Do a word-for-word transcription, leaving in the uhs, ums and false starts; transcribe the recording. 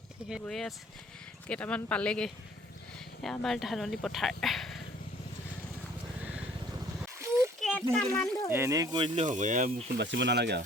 গৈয়ে আছে, কেইটামান পালেগৈ। এয়া আমাৰ ধাননি পথাৰ। এনেই কৰি দিলে হ'ব, এয়া বাচিব নালাগে আৰু।